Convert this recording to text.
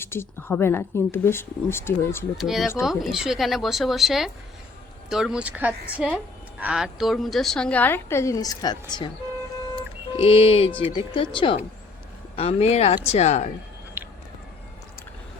মিষ্টি হবে না, কিন্তু বেশ মিষ্টি হয়েছিল তরমুজটা খেতে। দেখো ইস্যু এখানে বসে বসে তরমুজ খাচ্ছে, আর তরমুজের সঙ্গে আরেকটা জিনিস খাচ্ছে, এই যে দেখতে পাচ্ছ, আমের আচার।